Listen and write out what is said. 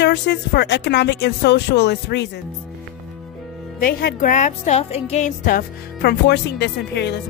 Resources for economic and socialist reasons. They had grabbed stuff and gained stuff from forcing this imperialism.